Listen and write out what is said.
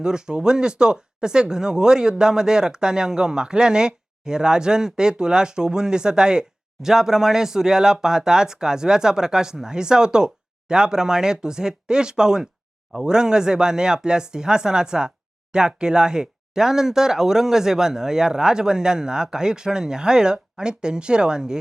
शोभून दिसतो, तसे घनघोर युद्धामध्ये रक्ताने अंग माखल्याने हे राजन ते तुला शोभून दिसत आहे. ज्याप्रमाणे सूर्याला पाहताच काजव्याचा प्रकाश नाहीसा होतो, त्याप्रमाणे तुझे तेज पाहून औरंगजेबाने आपल्या सिंहासनाचा त्याग केला आहे. त्यानंतर औरंगजेबानं या राजबंद्यांना काही क्षण न्याहाळलं आणि त्यांची रवानगी.